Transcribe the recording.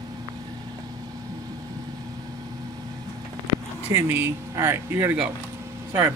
Timmy. Alright, you gotta go. Sorry.